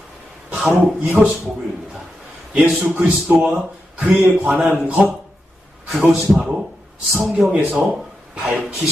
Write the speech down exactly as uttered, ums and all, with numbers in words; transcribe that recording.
바로 이것이 복음입니다. 예수 그리스도와 그에 관한 것, 그것이 바로 성경에서 밝히신.